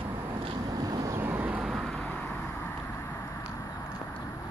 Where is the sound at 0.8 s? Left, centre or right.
Right.